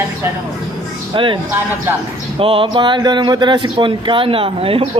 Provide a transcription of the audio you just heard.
Alin? Kana Black. Oo, ang pangalan daw ng motor na si Poncana. Ayun po.